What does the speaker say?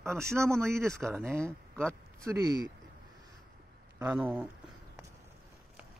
品物いいですからね。がっつり。